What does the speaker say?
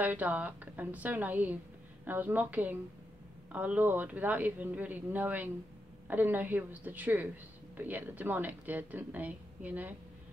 Dark and so naive, and I was mocking our Lord without even really knowing. I didn't know he was the truth, but yet the demonic did, didn't they, you know?